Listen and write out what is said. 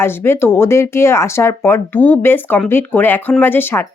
আসবে। তো ওদেরকে আসার পর দু বেস কমপ্লিট করে এখন বাজে 7।